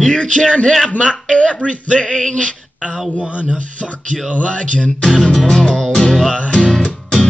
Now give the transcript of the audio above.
You can have my everything. I wanna fuck you like an animal.